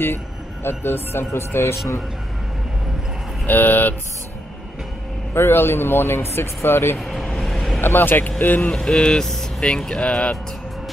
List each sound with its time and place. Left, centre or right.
0.7 s a man's voice: left
3.4 s speech: left
5.3 s speech: left
7.0 s speech: centre
7.3 s vehicle: centre
7.8 s speech: left
8.6 s speech: centre